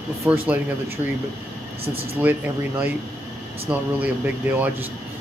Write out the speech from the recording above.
The first lighting of the tree, but since it's lit every night, it's not really a big deal. I just